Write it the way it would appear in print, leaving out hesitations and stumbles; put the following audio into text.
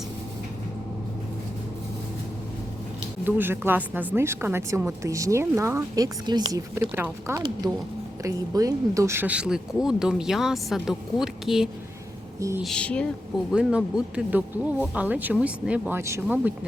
Дуже класна знижка на цьому тижні на ексклюзив. Приправка до риби, до шашлику, до м'яса, до курки. І ще повинно бути до плову, але чомусь не бачу. Мабуть, не.